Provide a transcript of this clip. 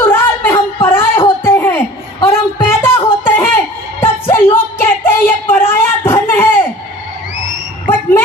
ससुराल में हम पराए होते हैं और हम पैदा होते हैं तब से लोग कहते हैं ये पराया धन है। बट मैं